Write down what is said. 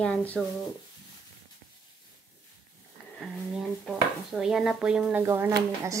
Yan, so ayan po. So, yan na po yung nagawa namin.